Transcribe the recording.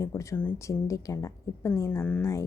കുറിച്ചൊന്നും ചിന്തിക്കണ്ട. ഇപ്പം നീ നന്നായി.